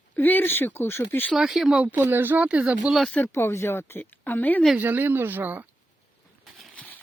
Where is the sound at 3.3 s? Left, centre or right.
Left.